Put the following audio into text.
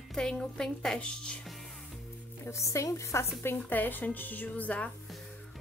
Tem o pentest. Eu sempre faço pentest antes de usar.